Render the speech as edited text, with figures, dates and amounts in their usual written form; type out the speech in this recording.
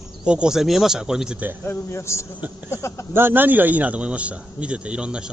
方向性見えました？これ見てて。だいぶ見えました。何がいいなと思いました？見てて、いろんな人。